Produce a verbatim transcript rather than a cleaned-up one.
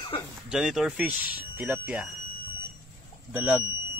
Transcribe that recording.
Janitor fish, tilapia, dalag.